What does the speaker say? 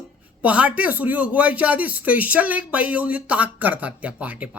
पहाटे सूर्य उगवायच्या आधी स्पेशल एक बाई येऊन हे ताक करतात त्या पहाटे.